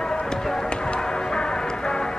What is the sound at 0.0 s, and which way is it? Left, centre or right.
Music, centre.